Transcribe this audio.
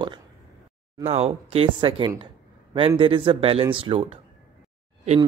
Now case second, when there is a balanced load. In